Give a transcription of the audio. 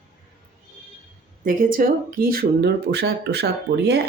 দেখেছো কি সুন্দর পোশাক টোশাক পরিয়ে।